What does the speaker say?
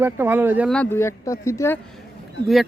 একটা ভালো রেজাল্ট না, দুই একটা সিটে দুই।